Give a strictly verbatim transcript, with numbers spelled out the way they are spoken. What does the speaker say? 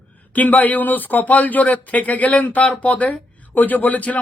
কিংবা ইউনুস কপাল জোরে থেকে গেলেন তার পদে। ওই যে বলেছিলাম।